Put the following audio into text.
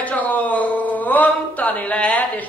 Csak rontani lehet, és